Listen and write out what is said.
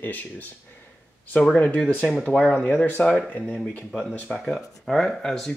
issues. So we're going to do the same with the wire on the other side, and then we can button this back up. All right, as you